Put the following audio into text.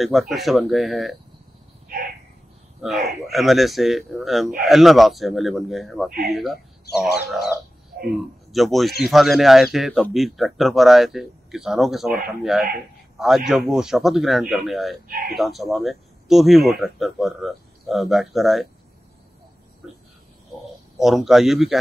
एक बार फिर से बन गए हैं एमएलए से, एलनाबाद से एमएलए बन गए हैं, माफ कीजिएगा। और जब वो इस्तीफा देने आए थे तब भी ट्रैक्टर पर आए थे, किसानों के समर्थन में आए थे। आज जब वो शपथ ग्रहण करने आए विधानसभा में तो भी वो ट्रैक्टर पर बैठकर आए। और उनका ये भी कहना।